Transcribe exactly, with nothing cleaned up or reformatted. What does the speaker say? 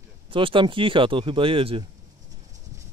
Coś tam kicha, to chyba jedzie.